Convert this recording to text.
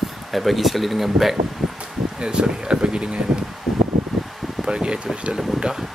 I bagi sekali dengan bag. Eh, sorry, I bagi dengan apa lagi, I tulis dalam mudah.